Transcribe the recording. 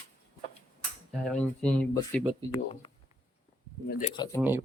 અહીંથી બત્તી બત્તી જો તમને દેખાતી નહીં.